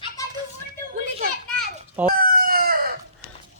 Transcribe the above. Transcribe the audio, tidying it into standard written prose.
आता डुबून डुबून काढणार.